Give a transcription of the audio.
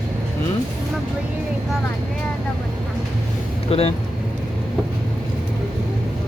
응? 엄마 물리는 이거 만들어서 본다. 그래.